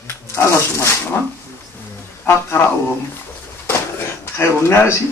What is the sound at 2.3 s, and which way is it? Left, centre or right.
Speech, left.